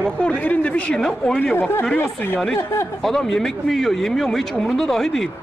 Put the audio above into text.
Bak orada elinde bir şeyle oynuyor. Bak görüyorsun yani. Hiç adam yemek mi yiyor, yemiyor mu hiç umurunda dahi değil.